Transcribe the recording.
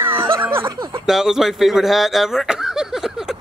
That was my favorite hat ever.